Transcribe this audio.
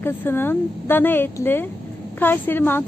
Markasının dana etli Kayseri mantı.